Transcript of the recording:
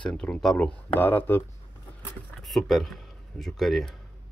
Într-un tablou, dar arată super jucărie.